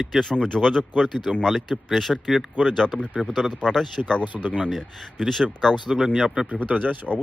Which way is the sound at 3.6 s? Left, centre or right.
Left.